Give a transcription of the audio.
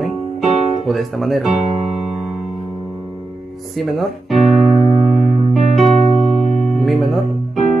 O de esta manera. Si menor, mi menor.